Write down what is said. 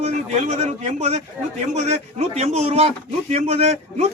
170, 180, 180, 180 ரூபா, 180.